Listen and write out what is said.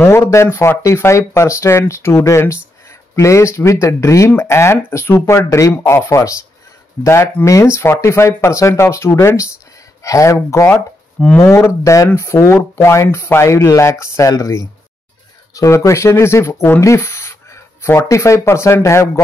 More than 45% students placed with dream and Superdream offers. That means 45% of students have got more than 4.5 lakh salary. So the question is, if only 45% have